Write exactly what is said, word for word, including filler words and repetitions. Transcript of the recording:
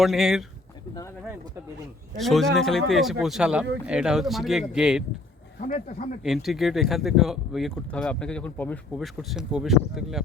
সুন্দরবনের সজনেখালিতে এসে পৌঁছালাম। এটা হচ্ছে গিয়ে gate, entry gate. এখান থেকে ইয়ে করতে হবে আপনাকে। যখন প্রবেশ প্রবেশ করছেন, প্রবেশ করতে গেলে।